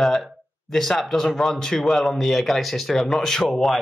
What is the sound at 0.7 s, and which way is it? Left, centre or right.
Speech, centre.